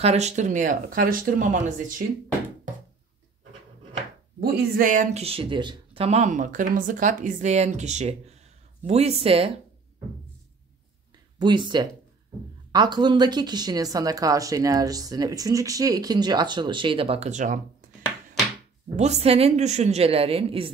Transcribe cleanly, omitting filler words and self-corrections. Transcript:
Karıştırmamanız için. Bu izleyen kişidir. Tamam mı? Kırmızı kalp izleyen kişi. Bu ise aklındaki kişinin sana karşı enerjisine. Üçüncü kişiye ikinci şeyde bakacağım. Bu senin düşüncelerin.